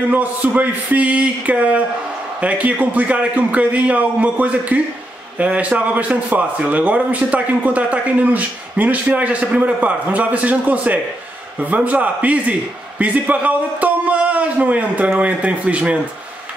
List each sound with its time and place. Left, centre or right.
0.1 s a man's voice: right